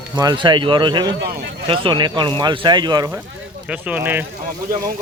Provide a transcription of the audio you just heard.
માલ સાઈઝ વાળો છે, 691. માલ સાઈઝ વાળો છે, 600 ને.